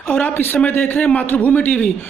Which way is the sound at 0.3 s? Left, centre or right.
Left.